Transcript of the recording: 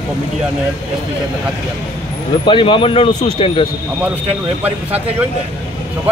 Media અને SP સાહેબને ખાતરી આપી. વેપારી મહામંડળનું શું સ્ટેન્ડ રહેશે? અમારું સ્ટેન્ડ વેપારી સાથે જ હોય ને.